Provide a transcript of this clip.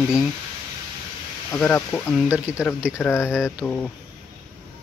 Being अगर आपको अंदर की तरफ दिख रहा है तो।